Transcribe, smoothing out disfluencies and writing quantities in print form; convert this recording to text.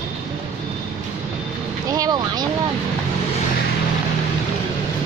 Đi theo bà ngoại nhanh lên.